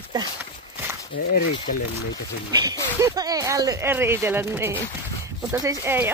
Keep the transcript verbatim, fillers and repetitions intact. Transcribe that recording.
Ei erittele niitä sillä. Ei äly eritellä niin. Mutta siis ei.